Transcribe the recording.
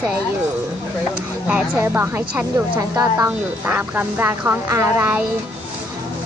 ธออยู่ แต่เธอบอกให้ฉันอยู่ฉันก็ต้องอยู่ตามคำรักของอะไร